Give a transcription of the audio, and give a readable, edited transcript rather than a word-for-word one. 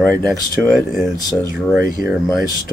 Right next to it, it says right here, My Store.